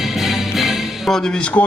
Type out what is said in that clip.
Шановні військові.